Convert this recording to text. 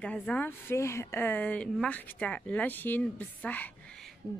Magasin فيه marque تاع la Chine بصح.